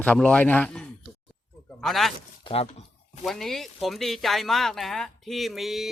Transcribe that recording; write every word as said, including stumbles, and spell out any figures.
สามร้อยนะฮะ เอานะ ครับ วันนี้ผมดีใจมากนะฮะ ที่มี